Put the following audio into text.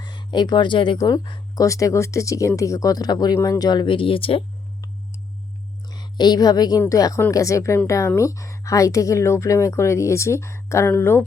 এই পর্যায়ে দেখুন কষতে কষতে চিকেন থেকে কতটা পরিমাণ জল বেরিয়েছে। এইভাবে কিন্তু এখন গ্যাসের ফ্লেমটা আমি হাই থেকে লো ফ্লেমে করে দিয়েছি, কারণ লো।